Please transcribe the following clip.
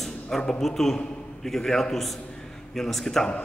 Arba būtų lygiagretūs vienas kitam.